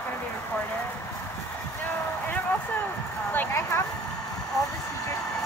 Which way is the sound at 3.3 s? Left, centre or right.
Left.